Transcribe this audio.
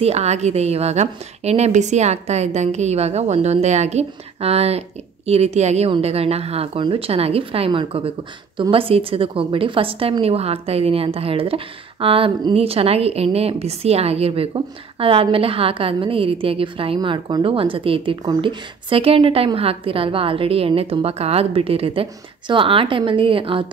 ಆಗಿದೆ. ಇವಾಗ ಎಣ್ಣೆ ಬಿಸಿ ಆಗ್ತಾ ಇದ್ದಂಗೆ ಇವಾಗ ಒಂದೊಂದೇ ಆಗಿ ಈ ರೀತಿಯಾಗಿ ಉಂಡೆಗಳನ್ನ ಹಾಕ್ಕೊಂಡು ಚೆನ್ನಾಗಿ ಫ್ರೈ ಮಾಡ್ಕೋಬೇಕು. ತುಂಬ ಸೀದ್ಸೋದಕ್ಕೆ ಹೋಗಬೇಡಿ. ಫಸ್ಟ್ ಟೈಮ್ ನೀವು ಹಾಕ್ತಾಯಿದ್ದೀನಿ ಅಂತ ಹೇಳಿದ್ರೆ ನೀವು ಚೆನ್ನಾಗಿ ಎಣ್ಣೆ ಬಿಸಿ ಆಗಿರಬೇಕು. ಅದಾದಮೇಲೆ ಹಾಕಾದಮೇಲೆ ಈ ರೀತಿಯಾಗಿ ಫ್ರೈ ಮಾಡಿಕೊಂಡು ಒಂದು ಸತಿ ಎತ್ತಿಟ್ಕೊಂಡು ಸೆಕೆಂಡ್ ಟೈಮ್ ಹಾಕ್ತೀರಲ್ವ, ಆಲ್ರೆಡಿ ಎಣ್ಣೆ ತುಂಬ ಕಾದು ಬಿಟ್ಟಿರುತ್ತೆ. ಸೊ ಆ ಟೈಮಲ್ಲಿ.